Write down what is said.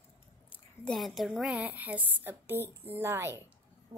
That the rat has a big liar.